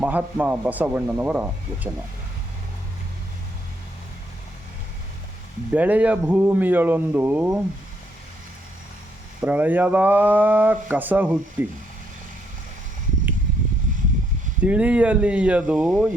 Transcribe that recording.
ಮಹಾತ್ಮ ಬಸವಣ್ಣನವರ ವಚನ. ಬೆಳೆಯ ಭೂಮಿಯೊಳೊಂದು ಪ್ರಳಯದ ಕಸ ಹುಟ್ಟಿ ತಿಳಿಯಲಿಯದು.